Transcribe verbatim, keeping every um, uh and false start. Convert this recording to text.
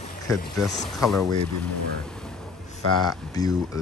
Could this colorway be more fabulous?